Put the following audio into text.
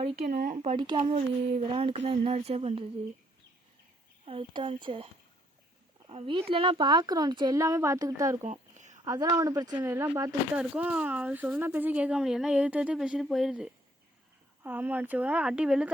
படிக்கணும். படிக்காமல் ஒரு விளையாண்டுக்குனா என்ன டீச்சர் பண்ணுறது? அதுதான் டீச்சர். வீட்டிலலாம் பார்க்குறோம் டீச்சர், எல்லாமே பார்த்துக்கிட்டு தான் இருக்கோம். அதெல்லாம் ஒன்றும் பிரச்சனை இல்லை, எல்லாம் பார்த்துக்கிட்டு தான் இருக்கோம். அது சொன்னால் பேச்ச கேட்க முடியாது, எல்லாம் எதிர்த்து எதிர்த்து பேசிட்டு போயிடுது. ஆமாம் டீச்சர், ஒரு நாள் அடி வெளுத்து.